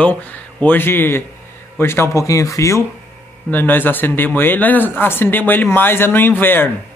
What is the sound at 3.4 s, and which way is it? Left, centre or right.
Speech, left.